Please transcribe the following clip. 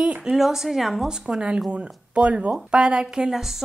Y lo sellamos con algún polvo para que la